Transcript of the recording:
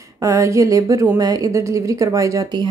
ये labour room है, इधर डिलीवरी करवाई जाती है।